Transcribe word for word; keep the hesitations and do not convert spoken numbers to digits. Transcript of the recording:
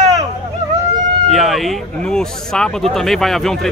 E aí, no sábado também vai haver um treinamento.